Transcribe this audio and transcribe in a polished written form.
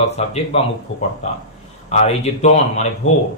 Subject বা মুখ্য কর্তা। আর এই যে ডন মানে ভোর।